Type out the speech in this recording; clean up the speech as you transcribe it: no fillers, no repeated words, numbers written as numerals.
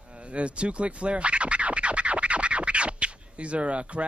There's two-click flare. These are